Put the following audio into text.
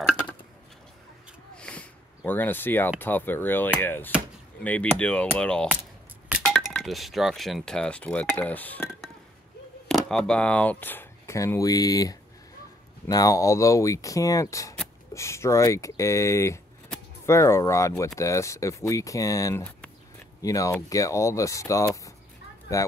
We're gonna see how tough it really is. Maybe do a little destruction test with this. How about, can we, now although we can't strike a ferro rod with this, if we can, you know, get all the stuff that